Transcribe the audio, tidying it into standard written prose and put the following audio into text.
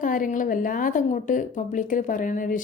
കാര്യങ്ങൾ വല്ലാതെ അങ്ങോട്ട് പബ്ലിക്കിൽ പറയാനൊരു.